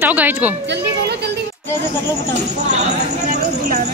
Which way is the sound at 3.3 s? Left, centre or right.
Right.